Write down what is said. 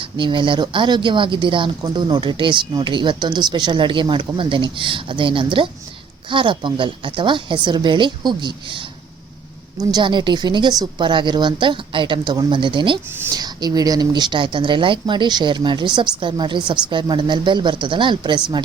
ನೀವೆಲ್ಲರೂ ಆರೋಗ್ಯವಾಗಿದ್ದೀರಾ ಅಂದ್ಕೊಂಡು ನೋಡ್ರಿ, ಟೇಸ್ಟ್ ನೋಡ್ರಿ. ಇವತ್ತೊಂದು ಸ್ಪೆಷಲ್ ಅಡುಗೆ ಮಾಡ್ಕೊಂಬಂದೇನಿ. ಅದೇನಂದ್ರೆ ಖಾರ ಪೊಂಗಲ್ ಅಥವಾ ಹೆಸರುಬೇಳೆ ಹುಗ್ಗಿ. ಮುಂಜಾನೆ ಟಿಫಿನಿಗೆ ಸೂಪರ್ ಆಗಿರುವಂಥ ಐಟಮ್ ತೊಗೊಂಡು ಬಂದಿದ್ದೀನಿ. ಈ ವಿಡಿಯೋ ನಿಮ್ಗೆ ಇಷ್ಟ ಆಯ್ತಂದರೆ ಲೈಕ್ ಮಾಡಿ, ಶೇರ್ ಮಾಡಿರಿ, ಸಬ್ಸ್ಕ್ರೈಬ್ ಮಾಡಿರಿ. ಸಬ್ಸ್ಕ್ರೈಬ್ ಮಾಡಿದ್ಮೇಲೆ ಬೆಲ್ ಬರ್ತದಲ್ಲ, ಅಲ್ಲಿ ಪ್ರೆಸ್ ಮಾಡಿ.